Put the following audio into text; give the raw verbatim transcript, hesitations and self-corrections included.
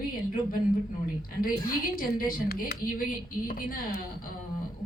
ಎಲ್ಲರೂ ಬಂದ್ಬಿಟ್ಟು ನೋಡಿ. ಅಂದ್ರೆ ಈಗಿನ ಜನ್ರೇಷನ್ಗೆ, ಇವಾಗ ಈಗಿನ ಆ,